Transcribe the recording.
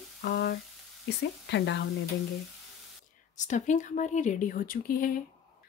और इसे ठंडा होने देंगे। स्टफिंग हमारी रेडी हो चुकी है।